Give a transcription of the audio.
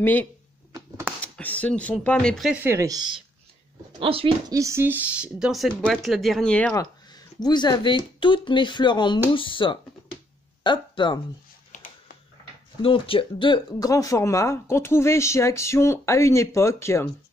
Mais ce ne sont pas mes préférés. Ensuite, ici, dans cette boîte, la dernière, vous avez toutes mes fleurs en mousse. Hop. Donc, de grand format, qu'on trouvait chez Action à une époque.